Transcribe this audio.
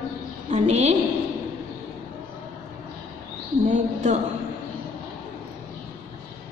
અને મુગ્ધ.